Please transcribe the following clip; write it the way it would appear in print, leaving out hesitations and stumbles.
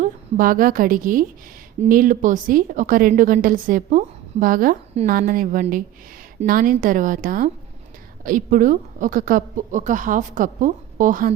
బాగా కడిగి నీళ్లు పోసి ఒక 2 గంటల సేపు బాగా నాననివ్వండి. నానిన తర్వాత ఇప్పుడు ఒక హాఫ్ కప్పు పోహాను.